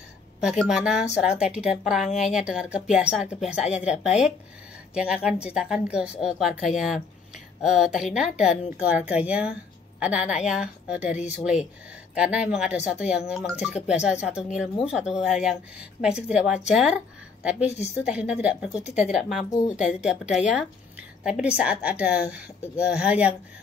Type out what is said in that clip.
Bagaimana seorang Teddy dan perangainya dengan kebiasaan-kebiasaan yang tidak baik yang akan diceritakan ke keluarganya Teh Lina dan keluarganya anak-anaknya dari Sule. Karena memang ada satu yang memang jadi kebiasaan, satu ilmu, suatu hal yang magic tidak wajar, tapi di situ Teh Lina tidak berkutik dan tidak mampu dan tidak berdaya. Tapi di saat ada hal yang